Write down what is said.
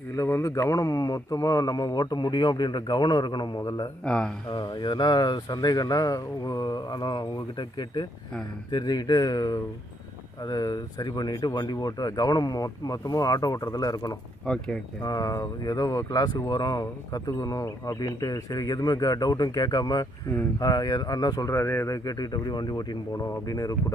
இதில் வந்து கவனம் மொத்தமாக நம்ம ஓட்ட முடியும் அப்படின்ற கவனம் இருக்கணும் முதல்ல. எதனா சந்தேகம்னா ஆனால் உங்ககிட்ட கேட்டு தெரிஞ்சுக்கிட்டு அதை சரி பண்ணிக்கிட்டு வண்டி ஓட்ட கவனம் மொத்தமாக ஆட்டோ ஓட்டுறதுல இருக்கணும். Okay okay. ஏதோ கிளாஸுக்கு போகிறோம் கற்றுக்கணும் அப்படின்ட்டு சரி எதுவுமே டவுட்டும் கேட்காம அண்ணா சொல்கிறாரு எதோ கேட்டுக்கிட்டு அப்படி வண்டி ஓட்டின்னு போகணும் அப்படின்னு இருக்கக்கூடாது.